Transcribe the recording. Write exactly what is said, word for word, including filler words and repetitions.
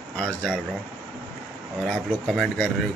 आज डाल रहा हूँ। और आप लोग कमेंट कर रहे हो।